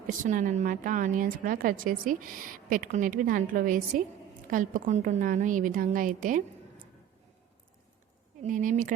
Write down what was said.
చూపిస్తున్నాను అనమాట. ఆనియన్స్ కూడా కట్ చేసి పెట్టుకునేటివి దాంట్లో వేసి కలుపుకుంటున్నాను ఈ విధంగా అయితే. నేనేమి ఇక్కడ.